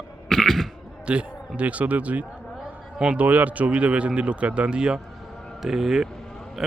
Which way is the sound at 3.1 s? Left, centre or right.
Right.